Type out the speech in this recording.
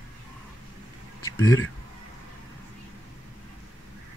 Теперь.